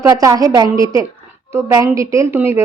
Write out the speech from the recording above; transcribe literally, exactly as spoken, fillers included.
महत्त्वाचा आहे bank detail. तो बँक डिटेल तुम्ही.